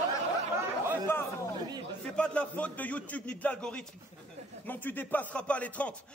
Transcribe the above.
C'est pas de la faute de YouTube ni de l'algorithme. Non, tu dépasseras pas les 30.